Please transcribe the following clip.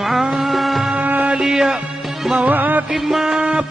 عالية مواكب ما.